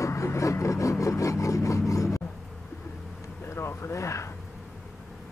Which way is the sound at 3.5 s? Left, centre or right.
Left.